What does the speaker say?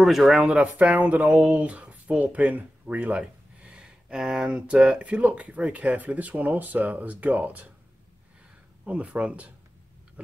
Rummage around and I've found an old 4-pin relay, and if you look very carefully, this one also has got on the front a